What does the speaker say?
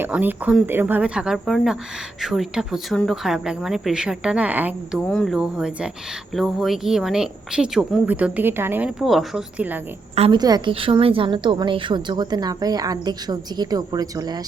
অনেকক্ষণ এরমভাবে থাকার পর না শরীরটা প্রচণ্ড খারাপ লাগে, মানে প্রেশারটা না একদম লো হয়ে যায়। লো হয়ে গিয়ে মানে সেই চোখ মুখ ভিতর দিকে টানে, মানে পুরো অস্বস্তি লাগে। আমি তো এক এক সময় জানো তো মানে সহ্য করতে না পেরে অর্ধেক সবজি কেটে ওপরে চলে আসি।